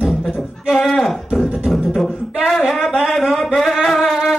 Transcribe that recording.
Yeah.